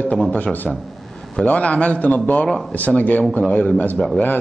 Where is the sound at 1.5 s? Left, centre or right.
Left.